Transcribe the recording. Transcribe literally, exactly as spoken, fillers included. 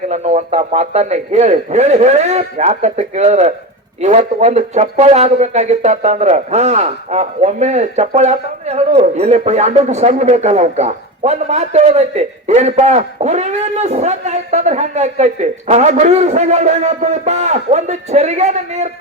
ಅನ್ನುವಂತ ಮಾತನ್ನ ಹೇಳಿ ಹೇಳಿ ಹೇಳಿ. ಯಾಕಂತ ಕೇಳಿದ್ರ, ಇವತ್ತು ಒಂದು ಚಪ್ಪಾಳೆ ಆಗಬೇಕಾಗಿತ್ತ ಅಂತಂದ್ರ ಹಾ ಆ, ಒಮ್ಮೆ ಚಪ್ಪಾಳೆ ಆತಂದ್ರ ಎರಡು. ಇಲ್ಲಪ್ಪ, ಎರಡಕ್ಕೂ ಸಂಘ ಬೇಕಲ್ಲ ಅವಕ್ಕ. ಒಂದ್ ಮಾತು ಹೇಳೋದೈತಿ. ಏನಪ್ಪಾ? ಗುರುವಿನ ಸಣ್ಣ ಆಯ್ತಂದ್ರ ಹೆಂಗ ಆಕೈತಿ? ಹಾ, ಗುರುವಿನ ಸಂಘ ಅಂದ್ರೆ ಹೆಂಗಾಗ್ತದಪ್ಪ? ಒಂದು ಚರಿಗೆನ ನೀರ್.